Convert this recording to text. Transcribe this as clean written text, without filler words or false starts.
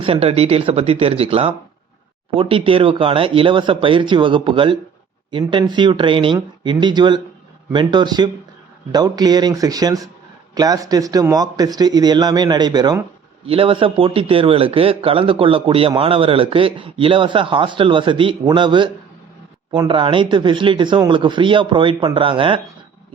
Centre டீட்டெயில்ஸை பற்றி தெரிஞ்சுக்கலாம். போட்டித் தேர்வுக்கான இலவச பயிற்சி வகுப்புகள், intensive training, individual mentorship, doubt clearing sessions, class test, mock test இது எல்லாமே நடைபெறும். இலவச போட்டித் தேர்வுகளுக்கு கலந்து கொள்ளக்கூடிய மாணவர்களுக்கு இலவச ஹாஸ்டல் வசதி, உணவு போன்ற அனைத்து ஃபெசிலிட்டிஸும் உங்களுக்கு ஃப்ரீயாக ப்ரொவைட் பண்ணுறாங்க.